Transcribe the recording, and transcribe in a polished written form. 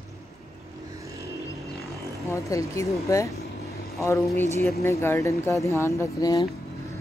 बहुत हल्की धूप है। और उमी जी अपने गार्डन का ध्यान रख रहे हैं।